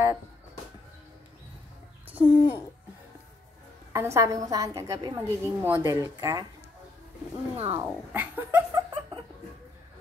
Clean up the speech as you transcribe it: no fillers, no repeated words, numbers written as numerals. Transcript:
Ano sabi mo sa akin kagabi? Magiging model ka? No.